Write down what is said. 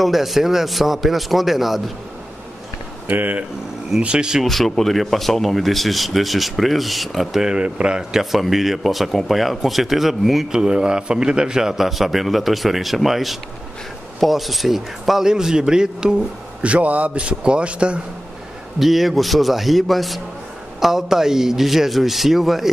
Estão descendo, são apenas condenados. Não sei se o senhor poderia passar o nome desses presos, até para que a família possa acompanhar. Com certeza, muito, a família deve já estar sabendo da transferência, mas... Posso sim. Palemos de Brito, Joabson Costa, Diego Souza Ribas, Altair de Jesus Silva.